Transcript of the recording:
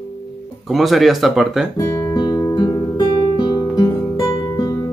¿Cómo sería esta parte?